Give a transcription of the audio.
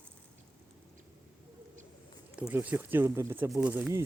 То вже всі хотіли би, аби це було за.